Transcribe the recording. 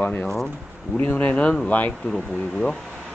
하면 우리 눈에는 liked로 보이고요.